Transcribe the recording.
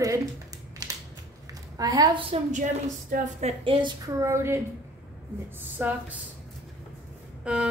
I have some Gemmy stuff that is corroded, and it sucks.